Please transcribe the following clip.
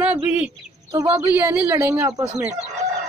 अभी तो वो भी ये नहीं लड़ेंगे आपस में।